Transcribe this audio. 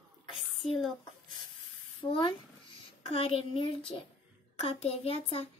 Xilofon care merge ca pe viața.